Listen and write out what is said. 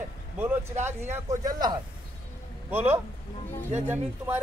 बोलो चिराग हिया को जल रहा है? बोलो, ये जमीन तुम्हारे।